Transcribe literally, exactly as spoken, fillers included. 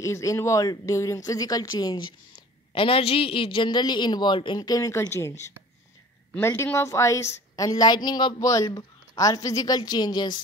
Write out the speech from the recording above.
Is involved during physical change. Energy is generally involved in chemical change. Melting of ice and lightning of bulb are physical changes.